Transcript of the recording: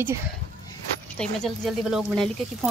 तो मैं जल्दी जल्दी व्लॉग बना ली क्योंकि फोन।